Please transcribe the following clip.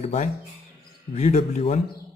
By VW1.